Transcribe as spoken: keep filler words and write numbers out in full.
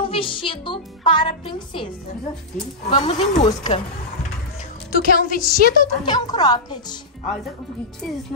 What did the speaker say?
Um vestido para a princesa. Vamos em busca. Tu quer um vestido ou tu quer um cropped? Ah, isso.